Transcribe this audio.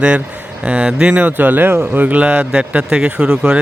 দিনেও চলে, ওইগুলা 1:30 থেকে শুরু করে।